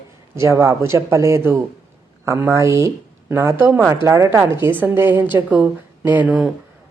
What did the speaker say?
జవాబు చెప్పలేదు. అమ్మాయి, నాతో మాట్లాడటానికి సందేహించకు. నేను